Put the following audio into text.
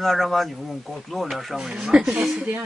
Aşamadım, kotlu aşamayım.